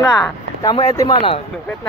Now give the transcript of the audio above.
Nah, kamu RT mana?